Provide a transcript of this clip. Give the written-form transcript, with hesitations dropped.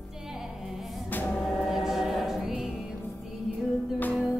Stand, let your dreams see you through.